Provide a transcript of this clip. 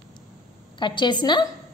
Cut చేసిన.